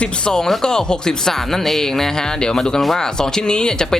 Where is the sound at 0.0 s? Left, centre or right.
Centre.